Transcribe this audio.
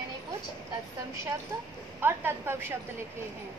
मैंने कुछ तत्सम शब्द और तद्भव शब्द लिखे हैं।